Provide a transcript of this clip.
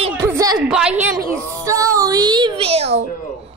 Possessed by him, he's so evil.